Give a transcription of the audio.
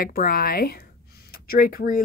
Bry, Drake.